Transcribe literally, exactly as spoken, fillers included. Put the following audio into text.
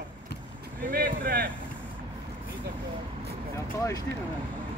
Tri metre. Ja, to je štiri, ne.